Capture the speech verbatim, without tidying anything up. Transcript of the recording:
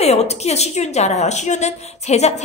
어떻게 시류인지 알아요? 시류는 세, 자,